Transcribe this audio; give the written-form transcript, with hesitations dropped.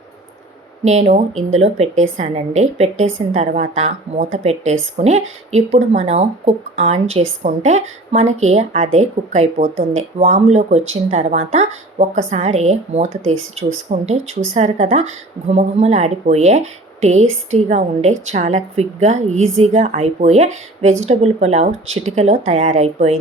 నేను ఇందులో పెట్టేశానండి. పెట్టేసిన తర్వాత మూత పెట్టేసుకుని ఇప్పుడు మనం కుక్ ఆన్ చేసుకుంటే మనకి అదే కుక్ అయిపోతుంది. వామ్లోకి వచ్చిన తర్వాత ఒక్కసారి మూత తీసి చూసుకుంటే చూసారు కదా, ఘుమఘుమలాడిపోయే టేస్టీగా ఉండే చాలా క్విక్గా ఈజీగా అయిపోయే వెజిటబుల్ పులావ్ చిటికలో తయారైపోయింది.